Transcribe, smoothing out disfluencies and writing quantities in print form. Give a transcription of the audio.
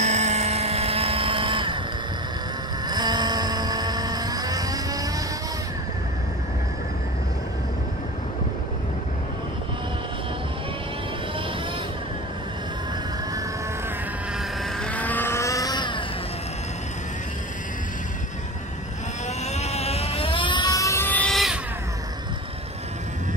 (no speech)